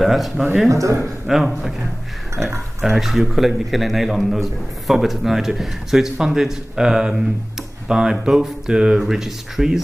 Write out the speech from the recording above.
That, don't you? I don't. Oh, okay. Actually, your colleague Michele Neylon knows far better than I do. So it's funded by both the registries.